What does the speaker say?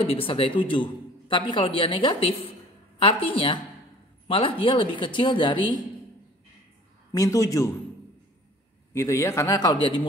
Lebih besar dari 7. Tapi kalau dia negatif, artinya malah dia lebih kecil dari min 7. Gitu ya, karena kalau dia